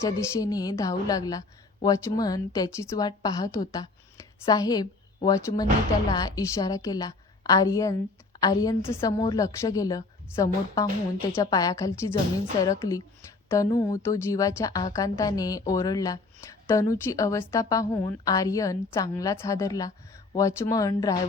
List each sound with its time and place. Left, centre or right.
0.0 s a woman's voice: centre